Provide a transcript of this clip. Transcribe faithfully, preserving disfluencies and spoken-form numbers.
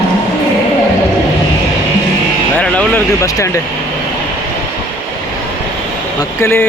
வேறு லெவலில் இருக்குது பஸ் ஸ்டாண்டு மக்களே.